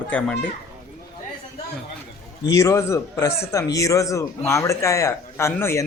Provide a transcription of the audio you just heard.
మామిడికాయమండి. ఈరోజు ప్రస్తుతం ఈరోజు మామిడికాయ టన్ను.